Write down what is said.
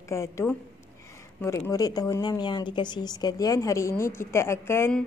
Wabarakatuh. Murid-murid tahun 6 yang dikasihi sekalian, hari ini kita akan